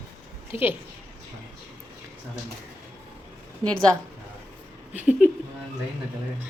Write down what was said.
ठीक आहे. चालेल. नीट जा. जाईन ना त्याला काय.